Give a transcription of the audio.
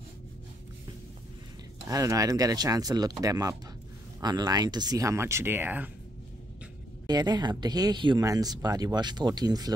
I don't know, I didn't get a chance to look them up online to see how much they are. Here they have the HeyHumans Body Wash 14